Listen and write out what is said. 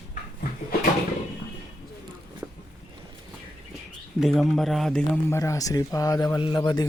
Digambara Digambara Sripada Vallabha.